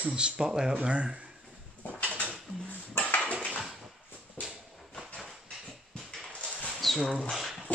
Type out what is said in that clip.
Little spotlight up there. So.